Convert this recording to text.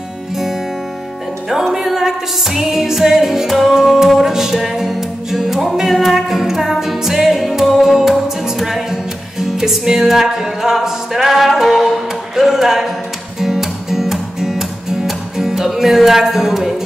And know me like the seasons know to change, and hold me like a mountain holds its range. Kiss me like you're lost and I hold the light. Love me like the wind.